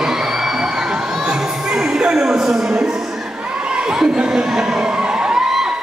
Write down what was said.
You don't know what song it is.